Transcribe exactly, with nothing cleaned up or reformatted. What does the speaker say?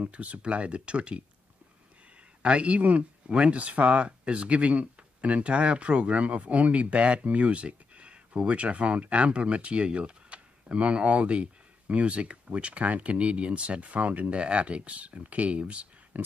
To supply the tutti. I even went as far as giving an entire program of only bad music, for which I found ample material among all the music which kind Canadians had found in their attics and caves and.